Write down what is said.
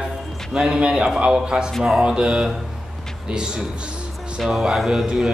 Many, many of our customer order these shoes. So I will do the